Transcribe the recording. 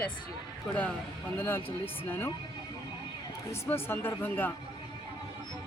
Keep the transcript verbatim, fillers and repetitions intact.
Bless you. కూడా వందనాలు చెల్లిస్తున్నాను. క్రిస్మస్ సందర్భంగా.